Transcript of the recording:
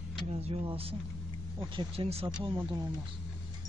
Biraz yol alsın. O kepçenin sapı olmadan olmaz.